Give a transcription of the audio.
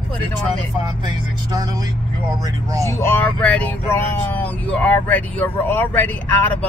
Put it on trying to find things externally, you're already wrong. You already wrong. You're already out of